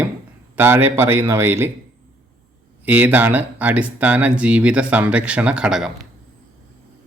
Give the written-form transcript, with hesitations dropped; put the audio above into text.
താഴെ പറയുന്നവയിൽ ഏതാണ് അടിസ്ഥാന ജീവിത സംരക്ഷണ ഘടകം?